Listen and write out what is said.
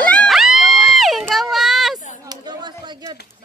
Ay, gawas.